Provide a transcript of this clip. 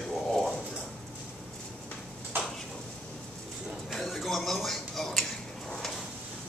Or on the ground. Is it going my way? Oh, okay.